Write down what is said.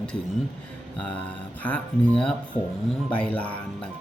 ถึง พระเนื้อผงใบลาน